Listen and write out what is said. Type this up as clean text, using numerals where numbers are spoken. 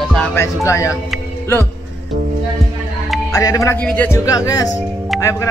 Sampai juga ya. Loh, ada yang lagi video juga guys. Ayo.